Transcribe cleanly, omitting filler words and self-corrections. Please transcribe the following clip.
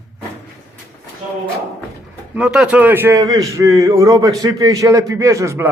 Strzałowa? No to co się, wiesz, urobek sypie i się lepiej bierze z blachy.